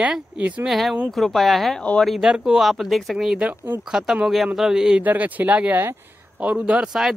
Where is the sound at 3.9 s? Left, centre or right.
Centre.